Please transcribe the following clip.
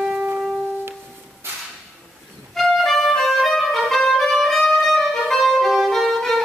(no speech)